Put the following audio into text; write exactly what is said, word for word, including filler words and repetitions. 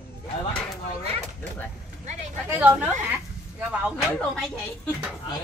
Ờ, bắt cái gô nước. Nước lại. Cái gô nước hả? Gô bầu nước luôn hả chị?